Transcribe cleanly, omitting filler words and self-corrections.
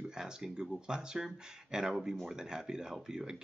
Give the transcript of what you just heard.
Ask in Google Classroom, and I will be more than happy to help you.